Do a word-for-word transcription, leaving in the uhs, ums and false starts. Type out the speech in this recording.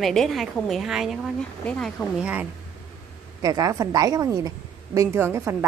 Này date hai không một hai nha các bác nhé, date hai không một hai này. Kể cả phần đáy các bác nhìn này, bình thường cái phần đáy.